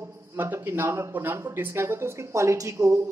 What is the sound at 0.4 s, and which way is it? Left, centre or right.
Speech, right.